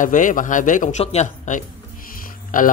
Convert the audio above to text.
Vế và hai vế công suất nha. Đấy. Đây là.